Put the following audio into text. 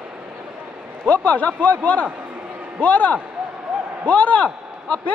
Opa, já foi, bora! Bora! Bora!